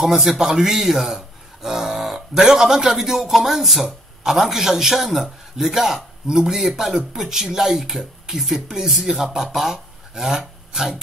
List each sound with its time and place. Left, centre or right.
0.0 s a man's voice: centre